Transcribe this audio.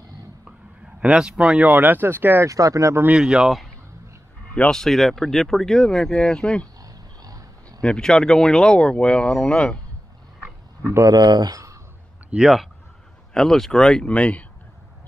And that's the front yard. That's that skag striping that Bermuda, y'all. Y'all see that? Did pretty good, man, if you ask me. And if you try to go any lower, well, I don't know. But yeah, that looks great to me.